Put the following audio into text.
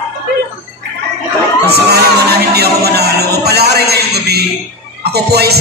Kung sakali man na hindi ako manalo o palarin ngayong gabi, ako po ay